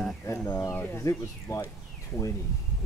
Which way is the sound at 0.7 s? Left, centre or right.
Left.